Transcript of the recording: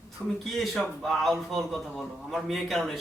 তুমি কি এসব আউল ফাউল কথা বলো? আমার মেয়ে কেন?